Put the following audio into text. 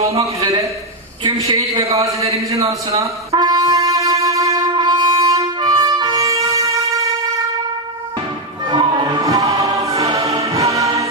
Olmak üzere tüm şehit ve gazilerimizin anısına.